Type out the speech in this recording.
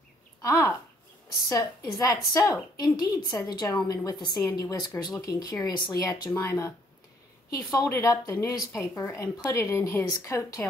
Ah, so is that so? Indeed, said the gentleman with the sandy whiskers, looking curiously at Jemima. He folded up the newspaper and put it in his coat-tail.